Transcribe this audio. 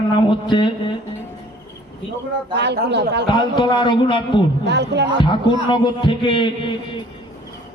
নাম হচ্ছে তালতলা রঘুনাথপুর। ঠাকুরনগর থেকে।